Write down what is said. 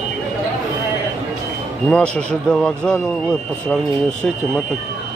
Наши ЖД вокзалы по сравнению с этим это